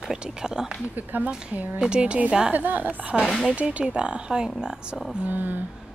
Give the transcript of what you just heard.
Pretty colour. You could come up here and They do that. Look at that. That's home. They do that at home, that sort of.